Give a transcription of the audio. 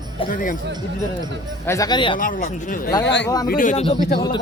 কোথায় থেকে আনছে? এই জাকারিয়া। লাগলে আমি কইছিলাম 24টা।